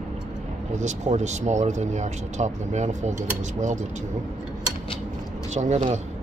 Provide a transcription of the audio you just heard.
Where this port is smaller than the actual top of the manifold that it was welded to. So I'm going to